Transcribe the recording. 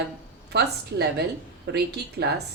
First level Reiki class.